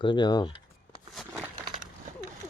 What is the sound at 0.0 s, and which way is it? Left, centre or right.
Speech, centre.